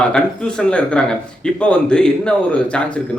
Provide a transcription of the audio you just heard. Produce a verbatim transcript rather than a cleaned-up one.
கன்ஃபியூஷன்ல இருக்கிறாங்க. இப்போ வந்து என்ன ஒரு சான்ஸ் இருக்குன்னா.